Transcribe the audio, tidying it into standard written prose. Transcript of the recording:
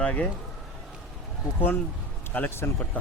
আগে coupon collection করতে।